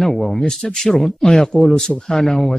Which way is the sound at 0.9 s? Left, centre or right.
Centre.